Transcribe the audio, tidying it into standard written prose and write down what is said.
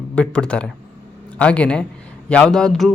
ಬಿಟ್ಬಿಡ್ತಾರೆ. ಹಾಗೆಯೇ ಯಾವುದಾದ್ರೂ.